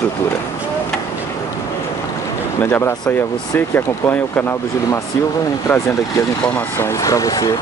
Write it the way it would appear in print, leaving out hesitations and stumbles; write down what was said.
Estrutura. Grande abraço aí a você que acompanha o canal do Julimar Silva, trazendo aqui as informações para você.